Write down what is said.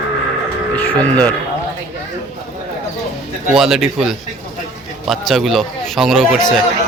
বেশ সুন্দর quality full বাচ্চাগুলো সংগ্রহ করছে।